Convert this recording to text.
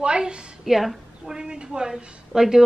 Twice? Yeah. What do you mean twice? Like do